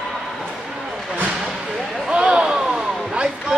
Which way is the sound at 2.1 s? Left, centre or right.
Centre.